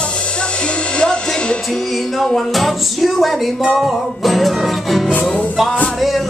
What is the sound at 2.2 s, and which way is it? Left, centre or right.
Music, centre.